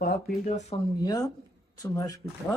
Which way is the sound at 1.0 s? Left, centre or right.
Centre.